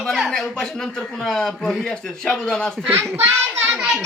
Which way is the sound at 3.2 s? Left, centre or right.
Right.